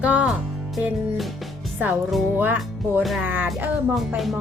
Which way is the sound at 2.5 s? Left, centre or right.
Centre.